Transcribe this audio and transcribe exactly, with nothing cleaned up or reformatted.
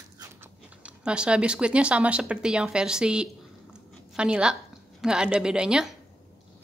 Rasa biskuitnya sama seperti yang versi vanilla, nggak ada bedanya.